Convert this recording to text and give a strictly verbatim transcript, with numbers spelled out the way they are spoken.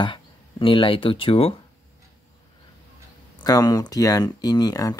Nilai tujuh. Kemudian ini ada.